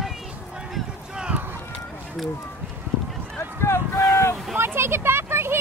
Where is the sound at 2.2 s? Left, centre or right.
Centre.